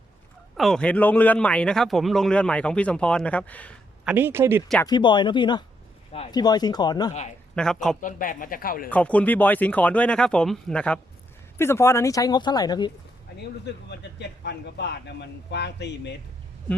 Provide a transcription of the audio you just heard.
เออเห็นโรงเรือนใหม่นะครับ ผมโรงเรือนใหม่ของพี่สมพรนะครับ อันนี้เครดิตจากพี่บอยนะพี่เนาะ ได้ พี่บอยสิงห์ขอนเนาะ ได้ นะครับขอบ ต้นแบบมันจะเข้าเลย ขอบคุณพี่บอยสิงห์ขอนด้วยนะครับ ผมนะครับ พี่สมพรอันนี้ใช้งบเท่าไหร่นะพี่ อันนี้รู้สึกว่ามันจะ7,000กว่าบาทนะมันกว้าง4 เมตร